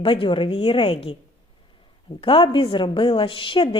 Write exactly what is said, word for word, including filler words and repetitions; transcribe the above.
Підбадьорив її Регі. Габі зробила ще.